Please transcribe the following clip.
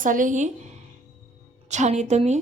मसालेही छान इथं मी.